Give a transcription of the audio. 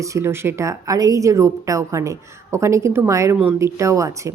ছিল সেটা। আর এই যে রোপটা, ওখানে ওখানে কিন্তু মায়ের মন্দিরটাও আছে।